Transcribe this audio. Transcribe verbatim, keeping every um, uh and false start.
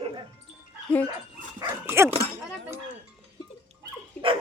હમ. એક.